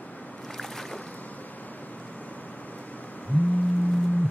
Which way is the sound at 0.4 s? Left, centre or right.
Centre.